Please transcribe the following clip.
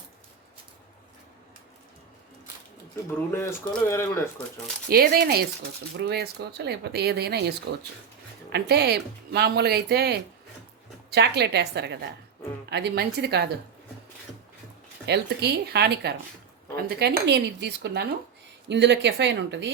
బ్రూనే వేసుకోవాలా, వేరే కూడా వేసుకోవచ్చు? ఏదైనా వేసుకోవచ్చు, బ్రూ వేసుకోవచ్చు, లేకపోతే ఏదైనా వేసుకోవచ్చు. అంటే మామూలుగా అయితే చాక్లెట్ వేస్తారు కదా, అది మంచిది కాదు, హెల్త్కి హానికరం. అందుకని నేను ఇది తీసుకున్నాను. ఇందులో కెఫైన్ ఉంటుంది.